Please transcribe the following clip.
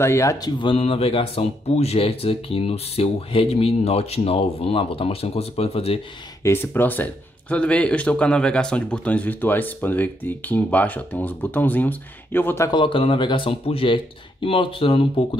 Tá aí ativando a navegação por gestos aqui no seu Redmi Note 9. Vamos lá, vou estar mostrando como você pode fazer esse processo. Você pode ver, eu estou com a navegação de botões virtuais. Vocês podem ver que aqui embaixo, ó, tem uns botãozinhos. E eu vou estar colocando a navegação por gestos e mostrando um pouco.